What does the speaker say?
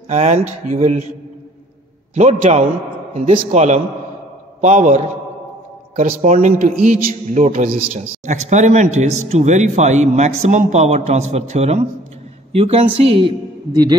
And you will note down in this column power corresponding to each load resistance. Experiment is to verify maximum power transfer theorem. You can see the